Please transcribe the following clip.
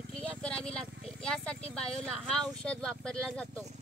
क्रिया करावी लागते. यासाठी बायोला हा औषध वापरला जातो.